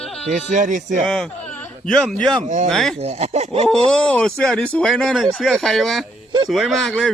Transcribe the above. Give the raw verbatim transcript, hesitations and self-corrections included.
ดีเสื้อดีเสื้อ เออเยี่ยมเยี่ยมไหน เสื้อ โอ้โห เสื้อนี่สวยนะเนี่ยเสื้อใครวะสวยมากเลย